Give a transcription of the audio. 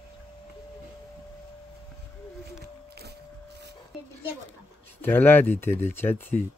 Šta radite, dečaci?